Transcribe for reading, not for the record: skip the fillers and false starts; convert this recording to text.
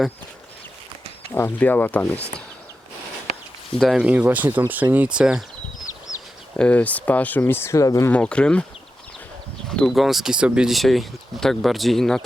A, biała tam jest. Dałem im właśnie tą pszenicę z paszą i z chlebem mokrym. Tu gąski sobie dzisiaj tak bardziej na